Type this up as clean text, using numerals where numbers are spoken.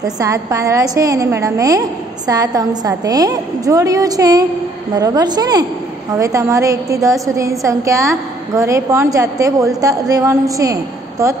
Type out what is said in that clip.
તો 7 પાંદડા છે એને મેડમે 7 અંક સાથે જોડ્યું છે, બરોબર છે ને? હવે તમારે 1થી 10 સુધીની સંખ્યા ઘરે પણ જાતે બોલતા રહેવાનું છે, તો જ.